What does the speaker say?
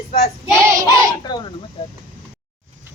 అక్కడ ఉన్నానమ్మా.